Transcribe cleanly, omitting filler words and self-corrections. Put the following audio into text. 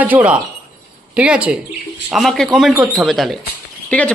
জোড়া, ঠিক আছে? আমাকে কমেন্ট করতে হবে তাহলে, ঠিক আছে?